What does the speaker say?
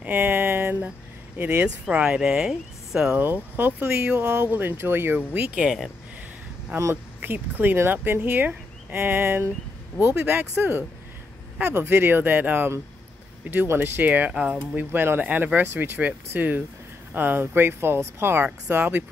And it is Friday, so hopefully you all will enjoy your weekend. I'm gonna keep cleaning up in here, and we'll be back soon. I have a video that we do want to share. We went on an anniversary trip to Great Falls Park, so I'll be